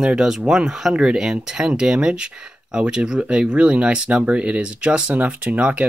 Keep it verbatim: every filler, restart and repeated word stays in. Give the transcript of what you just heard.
There does one hundred and ten damage, uh, which is a really nice number. It is just enough to knock out.